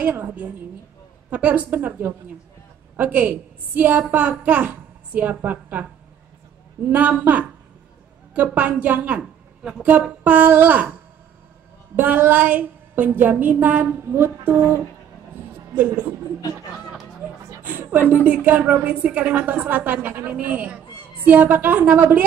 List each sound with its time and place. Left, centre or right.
0.0 s a woman's voice: right
6.9 s a woman's voice: centre
11.9 s a woman's voice: right
15.7 s speech: centre
17.6 s a sound: right
18.2 s a woman's voice: centre